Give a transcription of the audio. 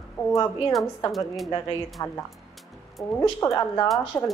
وبقينا مستمرين لغاية هلا، ونشكر الله شغل.